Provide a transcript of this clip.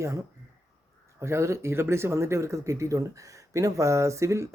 ആണ്. പക്ഷേ അതൊരു EWS വന്നിട്ട് ഇവർക്ക് കിട്ടിയിട്ടുണ്ട്. പിന്നെ സിവിൽ.